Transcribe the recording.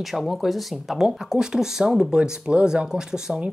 alguma coisa assim, tá bom? A construção do Buds Plus é uma construção em